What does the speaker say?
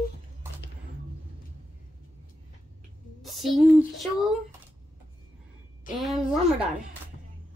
Sincho, and Wormadam.